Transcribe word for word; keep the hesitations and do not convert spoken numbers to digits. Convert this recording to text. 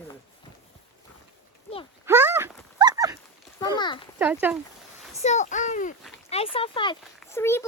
Yeah. ฮะ Mama. จ้าจ้า So um, I saw five. Three.